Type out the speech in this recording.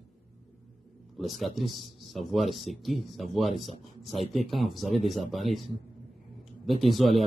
Les cicatrices, savoir c'est qui, savoir ça. Ça a été quand vous avez des appareils ici. Dès qu'ils ont allé.